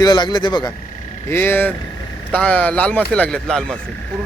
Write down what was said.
लागले ते बघा, हे लाल मासे लागलेत, लाल मासे पूर्ण.